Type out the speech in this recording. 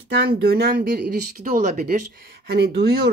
Dönen bir ilişki de olabilir. Hani duyuyoruz.